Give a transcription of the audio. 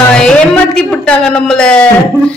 ஏமாத்தி விட்டாங்க நம்மள.